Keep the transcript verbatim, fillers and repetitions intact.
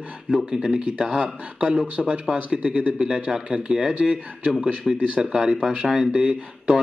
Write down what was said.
लोकें कन्नै कीता हा। कल लोकसभा च पास कीते गेदे बिलै च आखेआ गेआ ऐ जे जम्मू कश्मीर दी सरकारी भाषाएं दे तौरा।